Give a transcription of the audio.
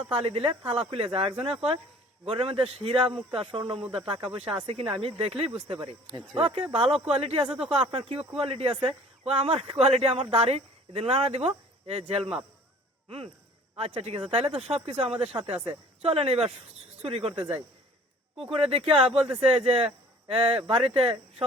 তালি দিলে তালা খুলে যায়। একজনে কয় ঘরের মধ্যে হীরা মুক্তা স্বর্ণ মুদ্রা টাকা পয়সা আছে কিনা আমি দেখলেই বুঝতে পারি। ওকে, ভালো কোয়ালিটি আছে তো। কয়, আপনার কি কোয়ালিটি আছে? ও আমার কোয়ালিটি আমার দাড়ি এদিন নাড়া দিব এ জেল মাপ। আচ্ছা ঠিক আছে, তাহলে তো সবকিছু আমাদের সাথে আছে, চলেন এবার চুরি করতে যাই। কুকুরে দেখিয়া বলতেছে যে বাড়িতে সব।